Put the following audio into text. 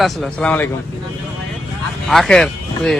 আসলো, আসসালামু আলাইকুম। আখের। জি।